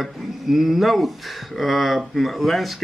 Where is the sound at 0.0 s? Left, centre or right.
Centre.